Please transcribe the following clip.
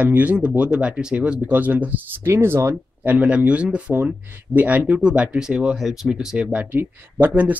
I'm using both the battery savers because when the screen is on and when I'm using the phone, the AnTuTu battery saver helps me to save battery. But when the